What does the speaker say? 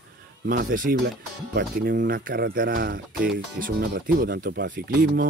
más accesibles, pues tienen unas carreteras que son un atractivo tanto para el ciclismo.